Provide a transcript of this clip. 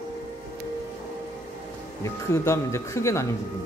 이제 그다음 이제 크게 나뉜 부분.